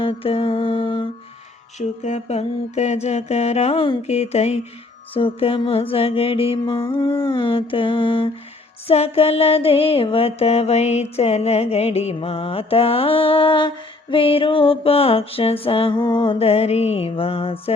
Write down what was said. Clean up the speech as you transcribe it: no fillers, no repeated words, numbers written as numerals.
శుక పంకజకరాంకితై సుఖమొసగడి మాత, సకల దేవత వై చలగడి మాత, విరూపాక్ష సహోదరి. వాస.